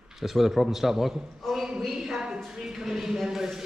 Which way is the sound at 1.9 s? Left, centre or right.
Centre.